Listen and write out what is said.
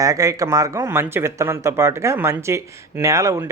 ఏకైక మార్గం మంచి విత్తనంతో పాటుగా మంచి నేల ఉండే.